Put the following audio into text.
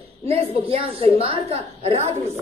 Ne zbog Janka i Marka, radim.